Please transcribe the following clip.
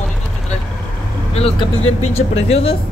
Bonitos que trae. Miren los capis bien pinche preciosos.